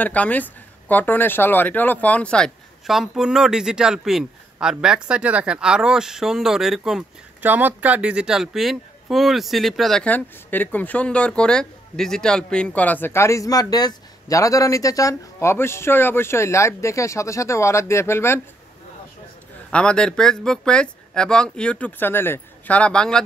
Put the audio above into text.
কামিজ, কটনের সালোয়ার। এটা হলো ফ্রন্ট সাইড, সম্পূর্ণ ডিজিটাল প্রিন্ট। আর ব্যাক সাইডে দেখেন আরও সুন্দর এরকম চমৎকার ডিজিটাল প্রিন্ট। ফুল স্লিপটা দেখেন এরকম সুন্দর করে ডিজিটাল প্রিন্ট করা আছে। কারিজমা ড্রেস যারা যারা নিতে চান অবশ্যই অবশ্যই লাইভ দেখে সাথে সাথে অর্ডার দিয়ে ফেলবেন আমাদের ফেসবুক পেজ এবং ইউটিউব চ্যানেলে। সারা বাংলাদেশ।